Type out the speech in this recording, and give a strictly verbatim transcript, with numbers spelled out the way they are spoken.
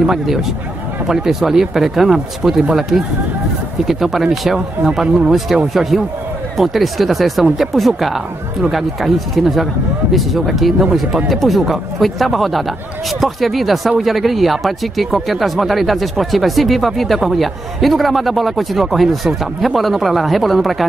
De Deus. A bola pessoa ali, Perecana, disputa de bola aqui. Fica então para Michel, não para o número onze, que é o Jorginho, ponteiro esquerdo da seleção de Pojuca, no lugar de Carrique, que não joga nesse jogo aqui no Municipal de Pojuca. Oitava rodada. Esporte é vida, saúde e alegria. Pratique qualquer das modalidades esportivas e viva a vida com a harmonia. E no gramado a bola continua correndo solta, rebolando para lá, rebolando para cá.